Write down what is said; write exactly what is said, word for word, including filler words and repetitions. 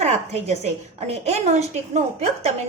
ખરાબ થઈ જશે અને એ નોનસ્ટિકનો ઉપયોગ તમે.